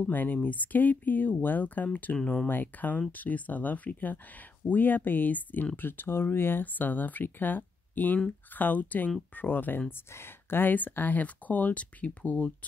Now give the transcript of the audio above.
My name is KP. Welcome to Know My Country, South Africa. We are based in Pretoria, South Africa, in Gauteng province. Guys, I have called people.